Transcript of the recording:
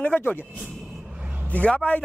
Gechoria, tiga baira.